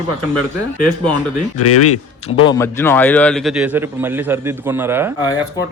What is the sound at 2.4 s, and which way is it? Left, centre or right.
A man's voice, centre.